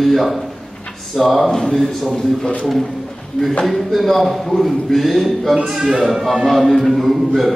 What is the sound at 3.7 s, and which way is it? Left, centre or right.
A man's voice, centre.